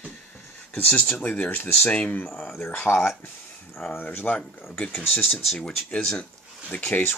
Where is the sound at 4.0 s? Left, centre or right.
Left.